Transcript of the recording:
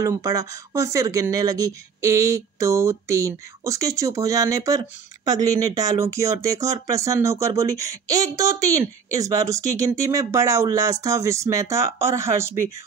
पड़ा। वह फिर गिनने लगी, 1 2 3। उसके चुप हो जाने पर पगली ने डालों की ओर देखा और प्रसन्न होकर बोली, 1 2 3। इस बार उसकी गिनती में बड़ा उल्लास था, विस्मय था और हर्ष भी।